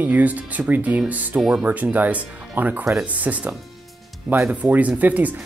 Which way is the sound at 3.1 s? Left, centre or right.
Right.